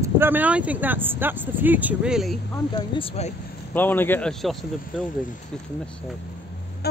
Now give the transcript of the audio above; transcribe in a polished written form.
But I mean, I think that's the future, really. I'm going this way. Well, I want to get a shot of the building, see from this side.